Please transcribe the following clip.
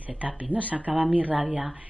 Tapi, no sacaba mi rabia.